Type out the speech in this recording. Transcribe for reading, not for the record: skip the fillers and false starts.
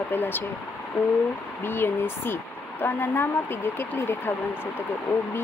આપેલા છે, ઓ, બી અને સી. તો આના નામ આપી દો, કેટલી રેખા બનશે? તો કે ઓ બી.